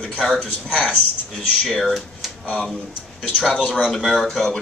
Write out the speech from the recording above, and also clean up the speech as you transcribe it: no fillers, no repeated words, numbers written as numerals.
The character's past is shared. His travels around America, which